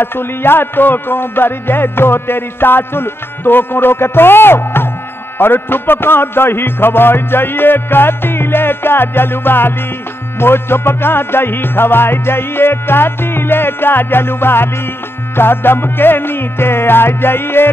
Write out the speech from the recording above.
सुलिया तो को बरजे जो तेरी सासुल तो को रोके तो। और चुपका दही खवाई जाइए कातीले का जलवाली, मो चुपका दही खवाई जाइए कातीले का जलवाली, कदम के नीचे आ जाइए।